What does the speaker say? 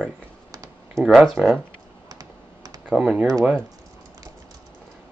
Congrats, man. Coming your way.